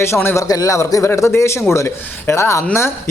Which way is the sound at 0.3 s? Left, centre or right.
Left.